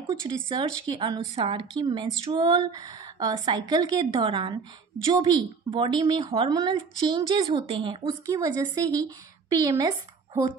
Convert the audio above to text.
कुछ रिसर्च के अनुसार कि मेंस्ट्रुअल साइकिल के दौरान जो भी बॉडी में हार्मोनल चेंजेस होते हैं उसकी वजह से ही पीएमएस होता।